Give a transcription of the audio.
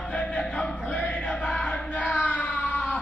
Nothing to complain about now.